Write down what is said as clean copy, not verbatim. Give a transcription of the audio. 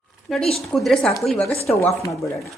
ನೋಡಿ, ಇಷ್ಟು ಕುದ್ರೆ ಸಾಕು. ಇವಾಗ ಸ್ಟವ್ ಆಫ್ ಮಾಡಿಬಿಡೋಣ.